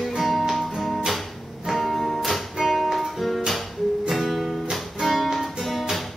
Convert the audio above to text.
(no speech)